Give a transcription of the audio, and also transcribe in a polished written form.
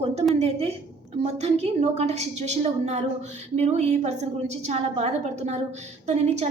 కొంతమంది అయితే మొత్తానికి నో కాంటాక్ట్ సిచ్యువేషన్లో ఉన్నారు. మీరు ఈ పర్సన్ గురించి చాలా బాధపడుతున్నారు. తనని చాలా.